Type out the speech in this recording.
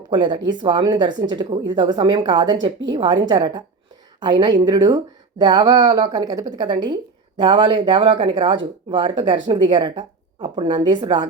ఒప్పుకోలేదట. ఈ స్వామిని దర్శించుటకు ఇది తగు సమయం కాదని చెప్పి వారించారట. అయినా ఇంద్రుడు దేవలోకానికి అధిపతి కదండి, దేవలోకానికి రాజు, వారితో ఘర్షణకు దిగారట. అప్పుడు నందీశ్వరుడు.